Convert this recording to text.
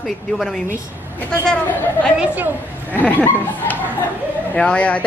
Mate, di mo ba namimiss? Ito sir, I miss you. Kaya.